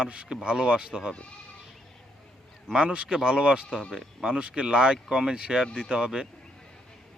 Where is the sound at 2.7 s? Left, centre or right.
Right.